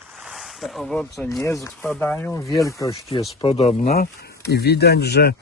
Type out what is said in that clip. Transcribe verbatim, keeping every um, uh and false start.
Te owoce nie spadają, wielkość jest podobna i widać, że